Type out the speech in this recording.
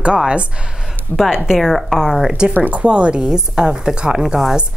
Gauze, but there are different qualities of the cotton gauze.